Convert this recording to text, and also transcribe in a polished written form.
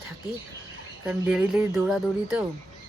থাকি, কারণ daily daily দৌড়াদৌড়ি তো।